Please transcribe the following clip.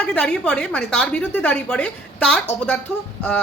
আগে দাঁড়িয়ে পড়ে, মানে তার বিরুদ্ধে দাঁড়িয়ে পড়ে, তার অপদার্থ।